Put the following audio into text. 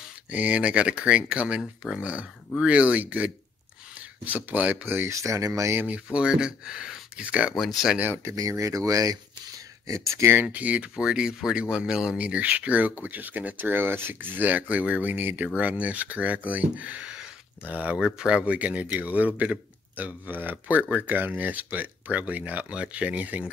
And I got a crank coming from a really good supply place down in Miami, Florida. He's got one sent out to me right away. It's guaranteed 40, 41 millimeter stroke, which is going to throw us exactly where we need to run this correctly. We're probably going to do a little bit of port work on this, but probably not much anything.